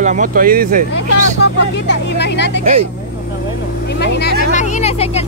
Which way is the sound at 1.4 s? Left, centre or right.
Left.